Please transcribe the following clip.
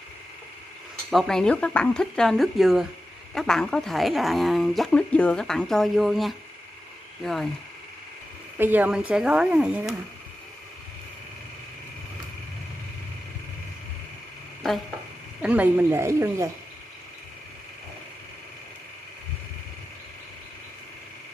Bột này nếu các bạn thích nước dừa, các bạn có thể là dắt nước dừa các bạn cho vô nha. Rồi bây giờ mình sẽ gói cái này nha các bạn. Đây, bánh mì mình để vô như vậy.